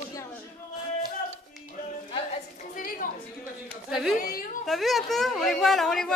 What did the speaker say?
Ah, c'est très élégant. T'as vu? T'as vu un peu? On les voit là, on les voit.